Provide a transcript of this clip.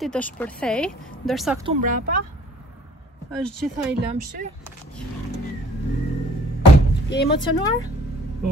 Të shpërthej, ndërsa këtu mbrapa është gjitha i lëmshi. Je emocionuar?